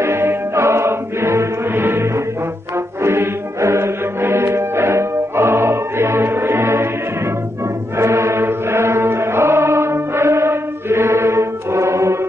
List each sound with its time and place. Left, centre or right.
0.0 s music: right
8.0 s chant: right